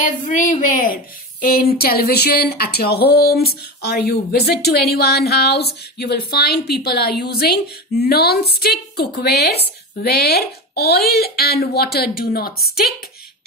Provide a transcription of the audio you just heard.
Everywhere in television, at your homes, or you visit to anyone's house, you will find people are using non-stick cookwares where oil and water do not stick.